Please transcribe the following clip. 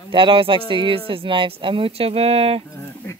Dad always likes to use his knives. Amucho.